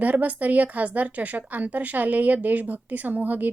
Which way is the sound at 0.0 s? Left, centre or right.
Right.